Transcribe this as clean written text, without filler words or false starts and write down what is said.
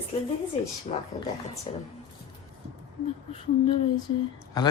দেখেছিস? মাকে দেখাচ্ছিলাম। খুব সুন্দর হয়েছে।